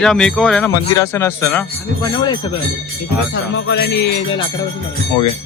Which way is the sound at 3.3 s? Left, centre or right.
Left.